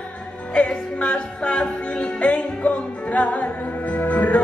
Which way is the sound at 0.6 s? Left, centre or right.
Centre.